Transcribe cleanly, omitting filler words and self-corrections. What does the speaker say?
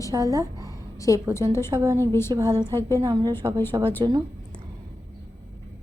ইনশাআল্লাহ। সেই পর্যন্ত সবাই অনেক বেশি ভালো থাকবেন। আমরা সবাই সবার জন্য।